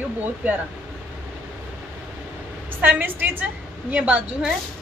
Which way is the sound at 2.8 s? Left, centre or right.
Right.